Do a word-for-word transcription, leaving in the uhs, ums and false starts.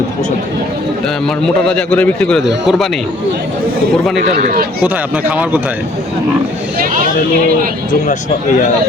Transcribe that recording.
আহ, মানে মোটা তাজা করে বিক্রি করে দেবে। কোরবানি, কোরবানি টার্গেট। কোথায় আপনার খামার কোথায়? আমার হলো যমুনা স- ইয়া।